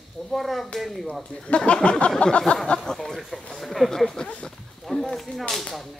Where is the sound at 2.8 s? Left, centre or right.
Centre.